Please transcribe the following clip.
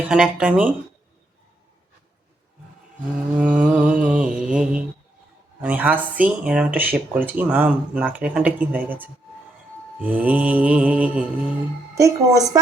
এখানে একটা আমি হাসছি, এরকম একটা শেপ করেছি। মা, নাকের এখানটা কি হয়ে গেছে? দেখো।